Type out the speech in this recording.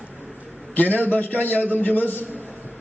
Genel Başkan Yardımcımız.